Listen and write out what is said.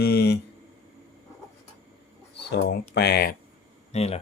มี28นี่แหละ